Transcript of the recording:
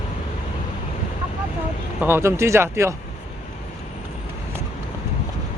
아빠 저기. 좀 뛰자, 뛰어.